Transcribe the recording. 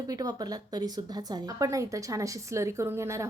पीठ वापरलात तरी सुद्धा चालेल. आपण ना इथं छान अशी स्लरी करून घेणार आहोत.